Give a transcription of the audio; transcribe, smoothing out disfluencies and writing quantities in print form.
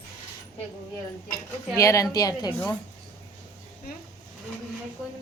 વેરણ તૈયાર થઈ ગયું.